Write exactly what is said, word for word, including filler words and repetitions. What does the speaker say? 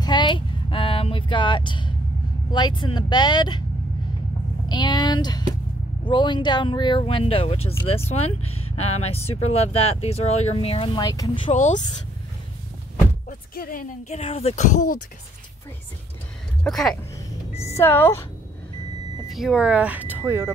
Okay, um, we've got lights in the bed and rolling down rear window, which is this one. Um, I super love that. These are all your mirror and light controls. Let's get in and get out of the cold because it's freezing. Okay, so if you are a Toyota